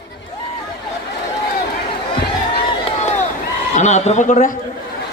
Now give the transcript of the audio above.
ಅಣ್ಣ, 10 ರೂಪಾಯಿ ಕೊಡ್ರಿ.